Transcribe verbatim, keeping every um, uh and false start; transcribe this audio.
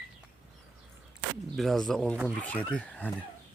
Biraz da olgun bir kedi. Hani.